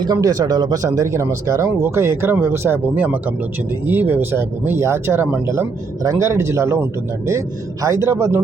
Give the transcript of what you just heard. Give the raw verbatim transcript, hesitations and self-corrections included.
Welcome to S R developers. అందరికీ నమస్కారం. ఒక ఎకరం వ్యవసాయ భూమి అమ్మకంలో వచ్చింది. ఈ వ్యవసాయ భూమి యాచారం మండలం, రంగారెడ్డి జిల్లాలో ఉంటుందండి. హైదరాబాద్ నుండి.